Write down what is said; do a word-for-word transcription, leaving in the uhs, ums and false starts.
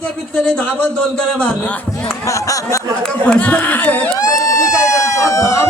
त्या पित्तने दहा बॉल दोन करा मारले. आता पर्सनल विषय आहे, त्यासाठी मी काय करू शकतो? दहा.